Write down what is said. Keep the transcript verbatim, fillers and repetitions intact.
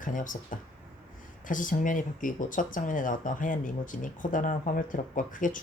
칸에 없었다. 다시 장면이 바뀌고 첫 장면에 나왔던 하얀 리무진이 커다란 화물트럭과 크게.